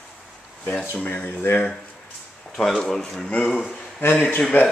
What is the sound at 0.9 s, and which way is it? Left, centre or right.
Speech, left.